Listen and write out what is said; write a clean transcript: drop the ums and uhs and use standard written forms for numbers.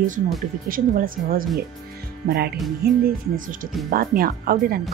व्हिडिओचं notification तुम्हाला सहज मिळेल. मराठी आणि हिंदी सिनेसृष्टीतील बातम्या, अपडेट आणि.